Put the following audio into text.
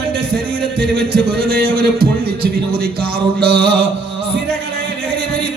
ശരീരത്തിൽ വെച്ച് വെറുതെ അവർ പൊള്ളിച്ച് വിനോദിക്കാറുണ്ട്. സിരകളെ ലഹരി.